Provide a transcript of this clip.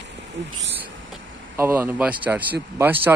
Ups. Havalanı Başçarşı. Başçarşı.